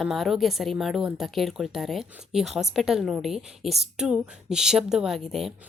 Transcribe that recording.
ನಮ್ಮ ಆರೋಗ್ಯ ಸರಿ ಮಾಡು ಅಂತ ಕೇಳ್ಕೊಳ್ತಾರೆ. ಈ ಹಾಸ್ಪಿಟಲ್ ನೋಡಿ ಎಷ್ಟು ನಿಶಬ್ದವಾಗಿದೆ.